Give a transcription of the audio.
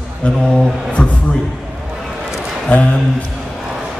And all for free. And